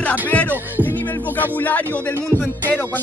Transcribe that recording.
Rapero de nivel vocabulario del mundo entero. Cuando